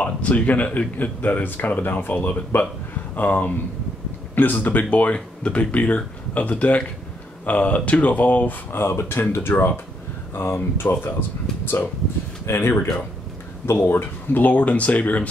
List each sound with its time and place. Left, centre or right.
0.0 s speech: left
8.7 s speech: left
12.4 s speech: left